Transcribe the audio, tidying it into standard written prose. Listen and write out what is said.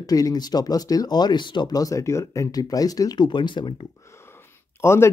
Trailing stop loss till or stop loss at your entry price till 2.72. On the